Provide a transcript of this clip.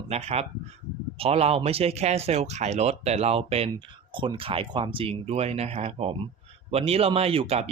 นะครับ เพราะเราไม่ใช่แค่เซลล์ขายรถ แต่เราเป็นคนขายความจริงด้วยนะฮะผม วันนี้เรามาอยู่กับ